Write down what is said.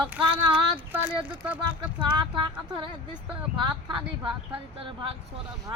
কানা হাত তালে তো বাকে ঠা ঠা ধরে দিস তো ভাত থালি, ভাত থালি তোর ভাগ সোরা।